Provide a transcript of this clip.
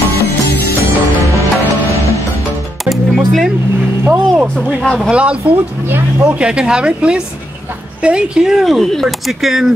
Muslim? Oh, so we have halal food? Yeah. Okay, I can have it, please? Yeah. Thank you. Chicken.